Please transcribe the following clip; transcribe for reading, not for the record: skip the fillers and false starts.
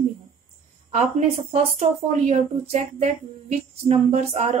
भी हो। आपने first of all you have to check that which numbers are.